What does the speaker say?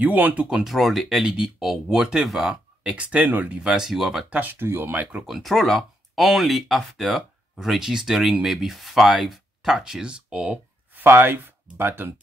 You want to control the LED or whatever external device you have attached to your microcontroller only after registering maybe 5 touches or 5 button.